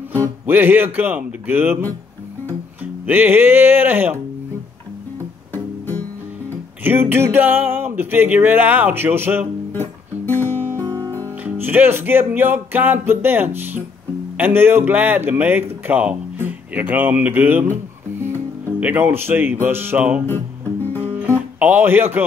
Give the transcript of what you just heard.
Well, here come the government. They're here to help. 'Cause you too dumb to figure it out yourself. So just give 'em your confidence, and they'll gladly make the call. Here come the government. They're gonna save us all. Oh, here come.